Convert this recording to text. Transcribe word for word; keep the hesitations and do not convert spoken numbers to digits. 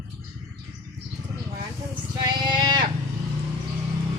ทั้งหวานทั้งแซ่บ